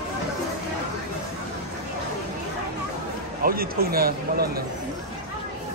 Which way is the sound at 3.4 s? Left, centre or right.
Right.